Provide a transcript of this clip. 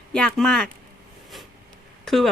ยากมาก คือแบบ